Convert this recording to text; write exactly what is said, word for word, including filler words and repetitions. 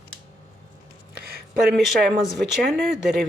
Перемішаємо звичайною дерев'яною.